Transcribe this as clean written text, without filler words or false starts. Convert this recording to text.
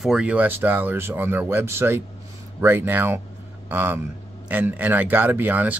US dollars on their website right now. And I gotta be honest,